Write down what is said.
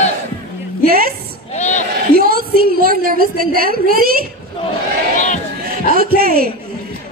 Yes? You all seem more nervous than them. Ready? Okay.